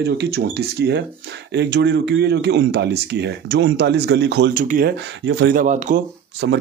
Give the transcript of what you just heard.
जो कि 34 की है, एक जोड़ी रुकी हुई है जो कि 39 की है। जो 39 गली खोल चुकी है, ये फरीदाबाद को समर्पित।